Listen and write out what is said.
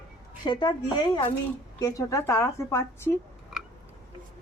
সেটা দিয়েই আমি কেঁচোটা তাড়াতে পারছি।